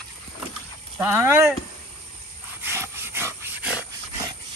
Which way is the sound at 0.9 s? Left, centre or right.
Centre.